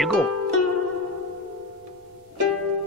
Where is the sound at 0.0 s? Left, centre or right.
Centre.